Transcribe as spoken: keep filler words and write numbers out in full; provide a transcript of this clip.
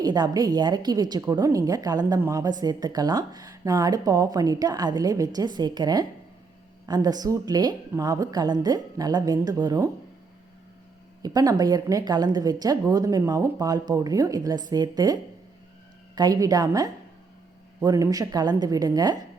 இதை அப்படியே இறக்கி வச்சு கூட நீங்கள் கலந்த மாவை சேர்த்துக்கலாம். நான் அடுப்பை ஆஃப் பண்ணிவிட்டு அதிலே வச்சே சேர்க்குறேன். அந்த சூட்லேயே மாவு கலந்து நல்லா வெந்து வரும். இப்போ நம்ம ஏற்கனவே கலந்து வச்ச கோதுமை மாவும் பால் பவுடரையும் இதில் சேர்த்து கைவிடாமல் ஒரு நிமிஷம் கலந்து விடுங்க.